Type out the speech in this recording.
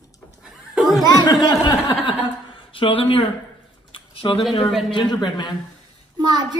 Show them your gingerbread man. My.